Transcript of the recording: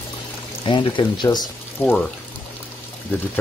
And you can just pour the detergent.